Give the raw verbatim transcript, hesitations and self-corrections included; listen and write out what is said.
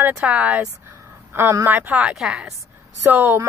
Monetize um, my podcast. So my